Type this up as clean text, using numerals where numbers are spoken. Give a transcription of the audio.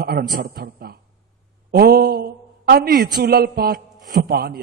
A rawn chhar thar ta. Aw, ani chu Lalpa fapa a ni.